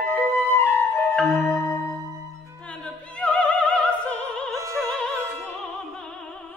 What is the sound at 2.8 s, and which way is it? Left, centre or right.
Opera, centre.